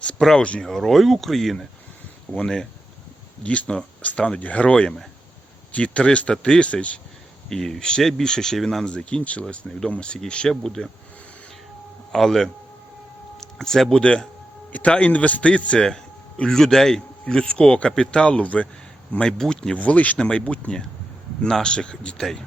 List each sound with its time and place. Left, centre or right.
0.0 s a sound: centre
0.6 s speech: centre
2.3 s speech: left
7.5 s speech: centre
9.6 s speech: left
10.5 s speech: centre
12.1 s speech: centre
13.4 s a sound: centre
13.9 s speech: centre
16.4 s speech: centre; by 18.7 s left
19.4 s speech: centre
19.7 s speech: left